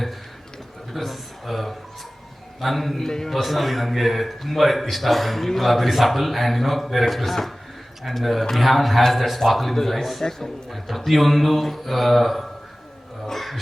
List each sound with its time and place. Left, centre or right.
0.9 s a man's voice: centre
3.0 s a man's voice: centre
3.4 s a man's voice: centre
9.0 s a man's voice: centre
9.5 s a man's voice: centre